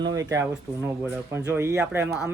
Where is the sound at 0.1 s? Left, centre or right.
Centre.